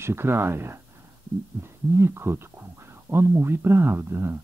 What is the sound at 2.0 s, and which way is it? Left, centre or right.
Speech, right.